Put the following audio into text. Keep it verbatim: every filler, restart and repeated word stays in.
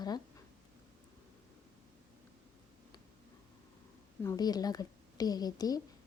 ನೋಡಿ, ಎಲ್ಲ ಗಟ್ಟಿ ಆಗೈತಿ.